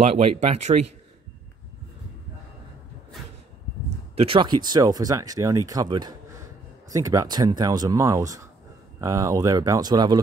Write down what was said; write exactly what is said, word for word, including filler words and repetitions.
Lightweight battery. The truck itself has actually only covered, I think, about ten thousand miles uh, or thereabouts. We'll have a look.